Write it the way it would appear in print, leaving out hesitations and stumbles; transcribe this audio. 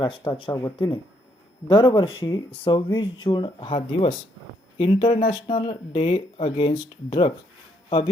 राष्ट्राच्या वतीने दरवर्षी 26 जून हा दिवस international day against drugs.